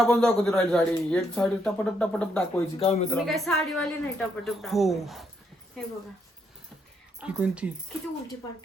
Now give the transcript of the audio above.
आपण दाखवते राहील साडी, एक साडी टपटप टपटप दाखवायची का मित्रांनो? मी काय साडीवाली नाही टपटप. हो. हे बघा. ही कोणती? किती उलटी पालटी.